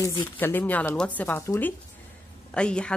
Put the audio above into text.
يكلمني على الواتس ابعتولي. اي حد.